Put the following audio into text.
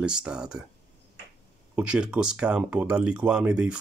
L'estate. O cerco scampo dal liquame dei.